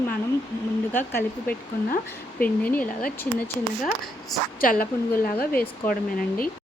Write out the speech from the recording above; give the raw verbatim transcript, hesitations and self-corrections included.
మనం ముందుగా కలిపి పెట్టుకున్న పిండిని ఇలాగ చిన్న చిన్నగా చల్ల పునుగుల్లాగా వేసుకోవడమేనండి.